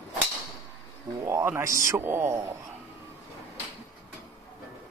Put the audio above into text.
うわー、ナイスショー。